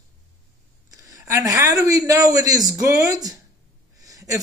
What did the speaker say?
And how do we know it is good? If